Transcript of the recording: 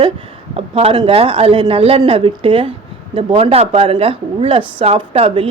பாருங்கள், அதில் நல்லெண்ணெய் விட்டு இந்த போண்டா பாருங்கள், உள்ளே சாஃப்டாக வெளி.